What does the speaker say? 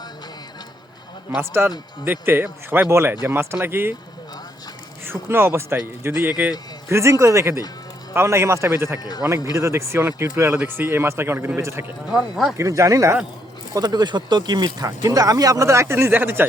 মাছটার দেখতে সবাই বলে যে মাছটা নাকি শুকনো অবস্থায় যদি একে ফ্রিজিং করে রেখে দিই তাও নাকি মাছটা বেঁচে থাকে। অনেক ভিডিওতে দেখছি, অনেক টিউটোরিয়ালে দেখছি এই মাছটা নাকি অনেকদিন বেঁচে থাকে, কিন্তু জানি না কতটুকু সত্য কি মিথ্যা। কিন্তু আমি আপনাদের একটা জিনিস দেখাতে চাই।